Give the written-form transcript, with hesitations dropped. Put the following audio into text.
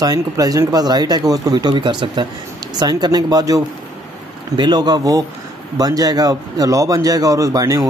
Sign को president के पास right है कि वो उसको वीटो भी कर सकता है। साइन करने के बाद जो बिल होगा वो बन जाएगा, लॉ बन जाएगा और उस बाइंडिंग।